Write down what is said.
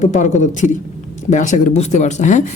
পাওয়ার কত? 3। ভাই আশা করি বুঝতে পারছো। হ্যাঁ।